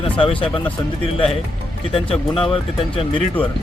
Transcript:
Save साहेबांना संधी दिलेली आहे की त्यांच्या गुणावर, ते त्यांच्या मेरिटवर.